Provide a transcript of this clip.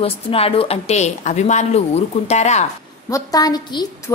వస్తున్నాడు అంటే అభిమానులు ఊరుకుంటారా? మొత్తానికి.